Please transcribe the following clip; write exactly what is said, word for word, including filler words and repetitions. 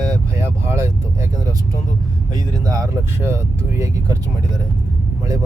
ಭಯ ಭಾಳ ಇತ್ತು. ಯಾಕಂದರೆ ಅಷ್ಟೊಂದು ಐದರಿಂದ ಆರು ಲಕ್ಷ ಅದ್ಧೂರಿಯಾಗಿ ಖರ್ಚು ಮಾಡಿದ್ದಾರೆ. ಮಳೆ.